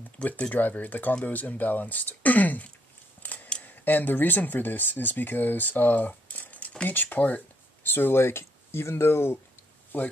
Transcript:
With the driver, the combo is imbalanced. And the reason for this is because each part, so like, even though like